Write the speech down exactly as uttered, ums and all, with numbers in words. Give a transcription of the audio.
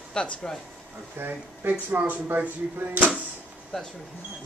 That's great. Okay, big smiles from both of you, please. That's really nice.